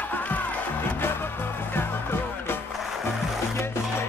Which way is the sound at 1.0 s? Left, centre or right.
Left.